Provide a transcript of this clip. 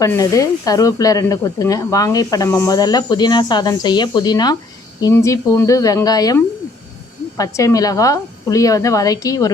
பண்ணது, கருவேப்பிலை 2 கொத்துங்க. வாங்க இப்போ நம்ம முதல்ல புதினா சாதம் செய்ய புதினா, இஞ்சி, பூண்டு, வெங்காயம், பச்சை மிளகாய், புளியை வந்து வதக்கி ஒரு